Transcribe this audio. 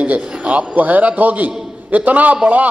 आपको हैरत होगी, इतना बड़ा।